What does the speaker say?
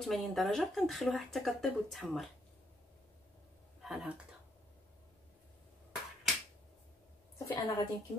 80 درجه، كندخلوها حتى كطيب وتحمر بحال هكذا. صافي أنا غادي نكمل.